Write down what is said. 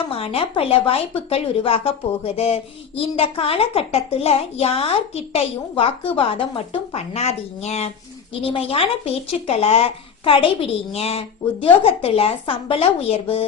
பல வாய்ப்புகள் உருவாக போகுது. இந்த காலகட்டத்துல யார்கிட்டையும் வாக்குவாதம் மட்டும் பண்ணாதீங்க. இனிமையான பேச்சுக்களை கடைபிடிங்க. உத்தியோகத்துல சம்பள உயர்வு.